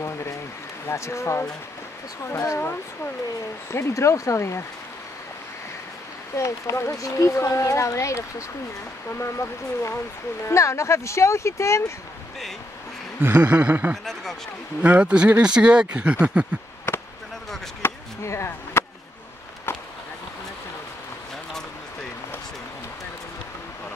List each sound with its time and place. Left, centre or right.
0.8 s speech: left
3.9 s speech: left
6.3 s speech: left
13.2 s a sound: right
14.8 s speech: centre
17.8 s chop: left